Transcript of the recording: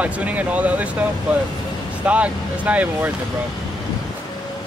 Tuning and all the other stuff, but stock, it's not even worth it, bro.